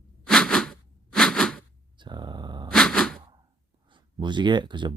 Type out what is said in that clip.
자, 무지개, 그죠?